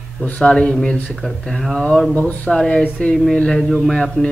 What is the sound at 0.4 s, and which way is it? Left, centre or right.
Speech, centre.